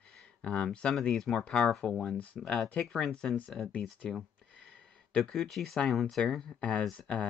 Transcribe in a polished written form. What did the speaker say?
Some of these more powerful ones. Take for instance these two. Dokuchi Silencer as